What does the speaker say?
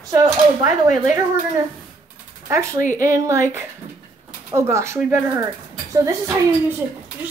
So, oh, by the way, later we're gonna, actually in like, oh gosh, we'd better hurry. So this is how you use it. You just